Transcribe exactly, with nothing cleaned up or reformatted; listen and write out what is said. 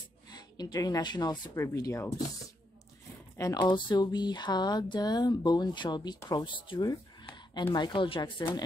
International Super Videos. And also we have the Bon Jovi Cross Tour and Michael Jackson.